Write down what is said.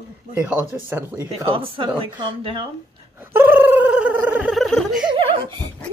They all just suddenly They all suddenly calm down.